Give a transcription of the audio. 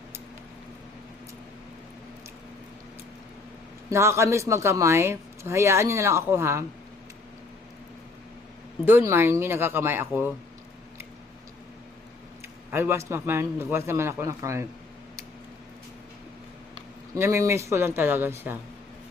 Nakakamiss magkamay. So, hayaan niyo na lang ako ha. Don't mind me, nagkakamay ako. I wash naman. Nagwash naman ako ng kamay. Namimiss ko lang talaga siya.